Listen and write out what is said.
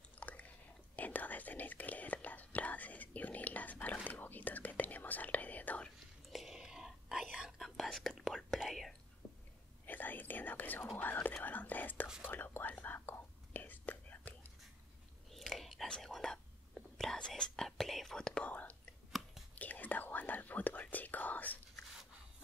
Entonces tenéis que leer las frases y unirlas a los dibujitos que tenemos alrededor. I am a basketball player. Está diciendo que es un jugador de baloncesto, con lo cual va con este de aquí. La segunda frase es I play football. ¿Quién está jugando al fútbol, chicos?